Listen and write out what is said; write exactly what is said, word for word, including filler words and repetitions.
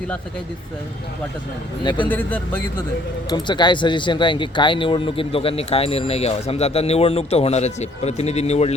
असं काही दिस वाटत नाही. नाही, पण- एकंदरीत जर बघितलं तर. तुमचं काय सजेशन राहील की काय निवडणुकीत लोकांनी काय निर्णय घ्यावा? समजा आता निवडणूक तर होणारच आहे, प्रतिनिधी निवडले.